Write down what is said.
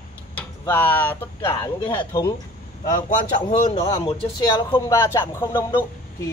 Và tất cả những cái hệ thống quan trọng hơn đó là một chiếc xe nó không va chạm, không đâm đụng. Thì.